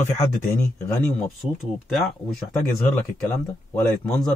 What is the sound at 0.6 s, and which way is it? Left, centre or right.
Speech, centre.